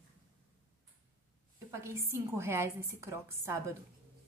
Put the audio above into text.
Eu paguei R$ 5 nesse Crocs sábado.